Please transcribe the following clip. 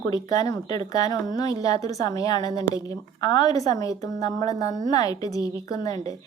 കുടിക്കാനും മുട്ടെടുക്കാനും ഒന്നും ഇല്ലാത്തൊരു സമയമാണെന്നുണ്ടെങ്കിലും ആ ഒരു സമയത്തും നമ്മൾ നന്നായിട്ട് ജീവിക്കുന്നുണ്ട്.